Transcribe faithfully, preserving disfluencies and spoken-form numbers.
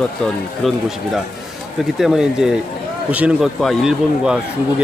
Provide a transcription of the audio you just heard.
어떤 그런 곳입니다. 그렇기 때문에 이제 보시는 것과 일본과 중국의